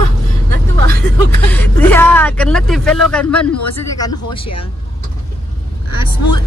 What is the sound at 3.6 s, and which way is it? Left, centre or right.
Speech, left.